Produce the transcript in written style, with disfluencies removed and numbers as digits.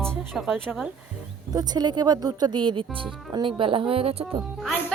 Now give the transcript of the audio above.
সকাল সকাল তো ছেলেকে এবার দুধটা দিয়ে দিচ্ছি, অনেক বেলা হয়ে গেছে তো।